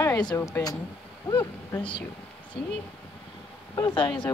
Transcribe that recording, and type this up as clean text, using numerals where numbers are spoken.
Eyes open. Woo, bless you. See? Both eyes open.